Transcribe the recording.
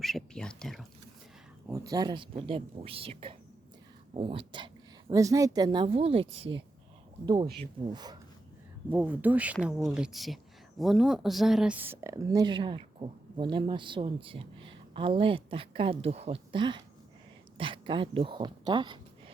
Ще п'ятеро. От зараз буде бусик. От. Ви знаєте, на вулиці дощ був. Був дощ на вулиці. Воно зараз не жарко, бо нема сонця. Але така духота, така духота.